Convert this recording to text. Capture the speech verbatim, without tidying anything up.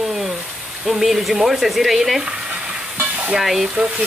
Um, um milho de molho, vocês viram aí, né? E aí tô aqui.